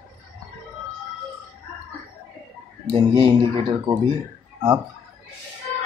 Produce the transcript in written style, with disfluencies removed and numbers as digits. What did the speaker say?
Then ये indicator को भी आप।